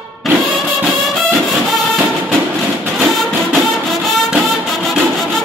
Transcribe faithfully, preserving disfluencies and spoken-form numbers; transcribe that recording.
(no speech)